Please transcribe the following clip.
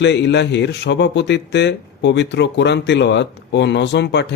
ইলাহির সভাপতিত্বে পবিত্র কোরআন তিলাওয়াত ও নজম পাঠে।